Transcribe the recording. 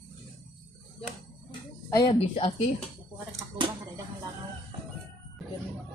Ay, agis aki. Ako arang takluban kada daghang langaw.